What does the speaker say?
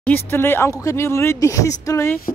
History, Uncle, can you read the history?